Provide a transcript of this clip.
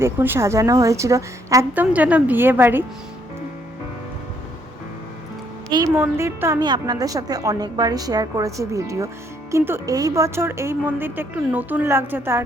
দেখুন সাজানো হয়েছিল, একদম যেন বিয়ে বাড়ি। এই মন্দির তো আমি আপনাদের সাথে অনেকবারই শেয়ার করেছি ভিডিও, কিন্তু এই বছর এই মন্দিরটা একটু নতুন লাগছে। তার